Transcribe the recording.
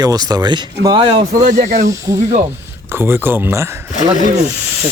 কি অবস্থা ভাই? ভাই অবস্থা তো যে খুবই কম। খুবই কম না? আল্লাহ দিব।